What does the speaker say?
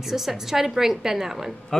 So try to bend that one.